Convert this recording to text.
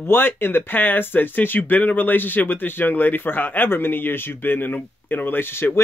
What in the past, since you've been in a relationship with this young lady for however many years you've been in a relationship with,